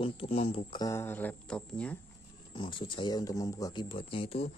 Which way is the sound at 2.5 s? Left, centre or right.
Left.